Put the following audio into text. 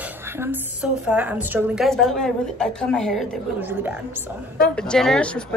And I'm so fat, I'm struggling. Guys, by the way, I cut my hair, it was really bad, so. Dinner.